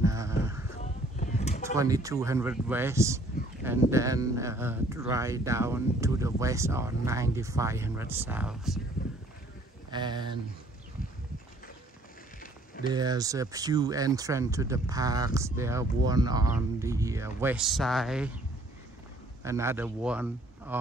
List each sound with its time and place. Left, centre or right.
0.0 s a sound: centre
1.2 s a sound: left
1.8 s speech: centre
9.8 s speech: centre
12.9 s speech: centre
19.4 s a man's voice: centre